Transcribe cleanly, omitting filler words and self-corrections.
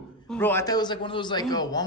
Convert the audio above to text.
Bro, I thought it was like one of those like one.